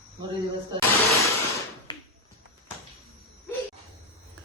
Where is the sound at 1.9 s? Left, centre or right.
Centre.